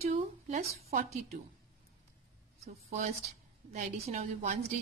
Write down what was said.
2 plus 42. So first the addition of the ones digit.